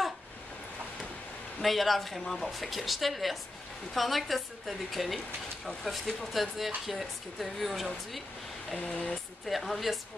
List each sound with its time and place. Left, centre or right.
1.6 s speech: centre
6.3 s speech: centre
8.8 s speech: left
9.1 s speech: centre